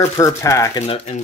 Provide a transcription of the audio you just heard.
Per pack, and